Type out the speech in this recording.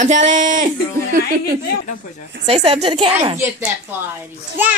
I'm telling. Don't push her. Say something to the camera. I didn't get that far anyway.